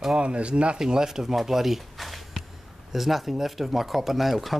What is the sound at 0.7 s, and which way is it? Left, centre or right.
Speech, centre.